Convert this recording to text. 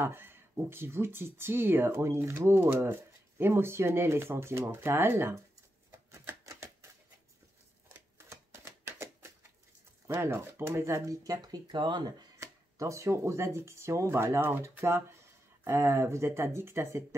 Ou qui vous titille au niveau émotionnel et sentimental. Alors, pour mes amis Capricorne, attention aux addictions. Bah là, en tout cas, vous êtes addict à cette